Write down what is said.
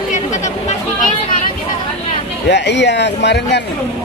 Ketemu Mas Diki, sekarang kita ketemu. Ya iya, kemarin kan.